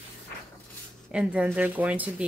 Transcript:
And then they're going to be